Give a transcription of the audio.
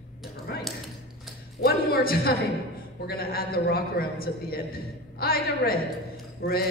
Never mind. One more time. We're going to add the rock rounds at the end. Ida red. Red.